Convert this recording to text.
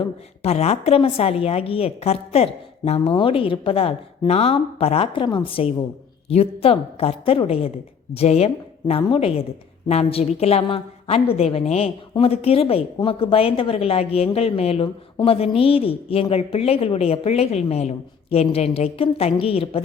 பராக்கிரமசாலியாகிய கர்த்தர் நம்மோடு இருப்பதால் நாம் பராக்கிரமம் செய்வோம். யுத்தம் கர்த்தருடையது, ஜெயம் நம்முடையது. நாம் ஜெபிக்கலாமா? அன்பு தேவனே, உமது கிருபை உமக்கு பயந்தவர்களாகிய எங்கள் மேலும் உமது நீதி எங்கள் பிள்ளைகளுடைய பிள்ளைகள் மேலும் என்றென்றைக்கும் தங்கி இருப்பது.